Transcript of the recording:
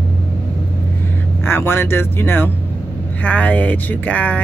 I wanted to, you know, hi at you guys.